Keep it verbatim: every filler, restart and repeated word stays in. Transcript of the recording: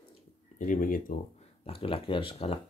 Jadi begitu, laki-laki harus galak.